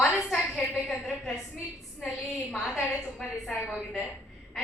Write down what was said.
Honest ಆಗಿ ಹೇಳ್ಬೇಕಂದ್ರೆ press meets ನಲ್ಲಿ ಮಾತಾಡೇ ತುಂಬಾ ದಿವಸ ಆಗೋಗಿದೆ.